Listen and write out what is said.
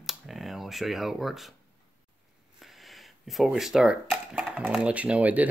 And we'll show you how it works. Before we start, I want to let you know I did